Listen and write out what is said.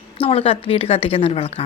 നമ്മൾ വീട്ടിൽ കത്തിക്കുന്ന ഒരു വിളക്കാണ്.